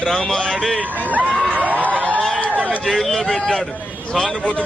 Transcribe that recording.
Drama ఆడి ఒక అమాయకుడిని జైల్లో పెట్టాడు. సానుభూతి.